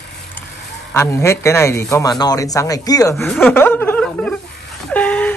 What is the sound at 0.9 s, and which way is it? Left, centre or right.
A man's voice, centre.